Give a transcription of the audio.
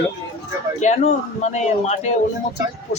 কেন মানে মাঠে অনুমতি?